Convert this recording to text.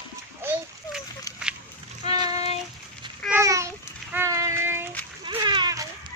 Hi. Hi. Hi.